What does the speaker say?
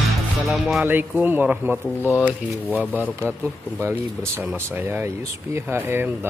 Assalamualaikum warahmatullahi wabarakatuh. Kembali bersama saya Yuspi HM.